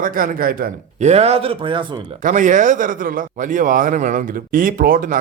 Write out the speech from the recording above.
ഇറക്കാനും കയറ്റാനും യാതൊരു പ്രയാസവുമില്ല. കാരണം ഏത് തരത്തിലുള്ള വലിയ വാഹനം വേണമെങ്കിലും ഈ പ്ലോട്ടിന്.